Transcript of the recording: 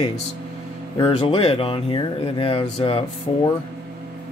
Case. There's a lid on here that has four